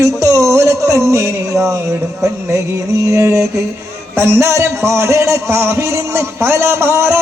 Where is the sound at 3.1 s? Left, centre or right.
Right.